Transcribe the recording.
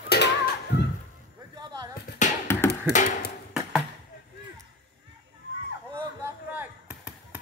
Good job, Adam. Good job. Hold back right.